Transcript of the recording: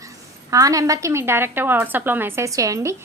ఆ నెంబర్కి మీరు డైరెక్ట్గా వాట్సాప్లో మెసేజ్ చేయండి.